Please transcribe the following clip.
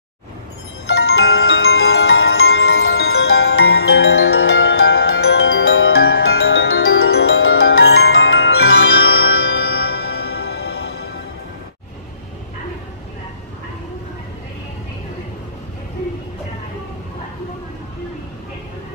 (no speech)